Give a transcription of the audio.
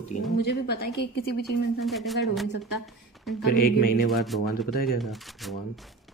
मुझे भी पता है कि किसी भी चीज़ में इंसान सेटिस्फाइड हो नहीं सकता। फिर एक महीने बाद भगवान से पता है क्या था, भगवान।